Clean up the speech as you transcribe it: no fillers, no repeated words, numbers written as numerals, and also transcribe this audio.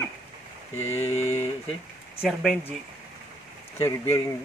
Si Sir Benji. Sir.